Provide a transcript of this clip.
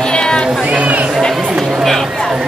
Yeah.